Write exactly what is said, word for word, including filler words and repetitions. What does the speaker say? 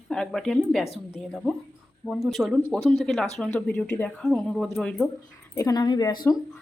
এক বাটি আমি বেসন দিয়ে দেবো। বন্ধু, চলুন প্রথম থেকে লাস্ট পর্যন্ত ভিডিওটি দেখার অনুরোধ রইল। এখানে আমি বেসন।